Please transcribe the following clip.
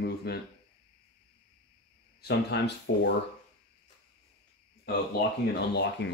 Movement, sometimes four, locking and unlocking.